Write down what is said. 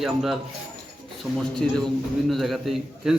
আমরা সমষ্টির এবং বিভিন্ন জায়গাতেই।